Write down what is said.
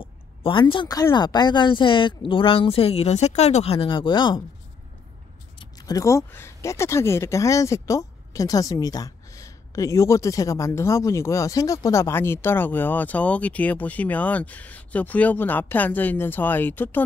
완전 칼라, 빨간색, 노란색 이런 색깔도 가능하고요. 그리고 깨끗하게 이렇게 하얀색도 괜찮습니다. 그리고 요것도 제가 만든 화분이고요. 생각보다 많이 있더라고요. 저기 뒤에 보시면 저 부여분 앞에 앉아있는 저 아이 투톤.